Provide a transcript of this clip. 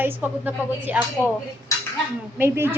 Guys, pagod na pagod si ako. May video.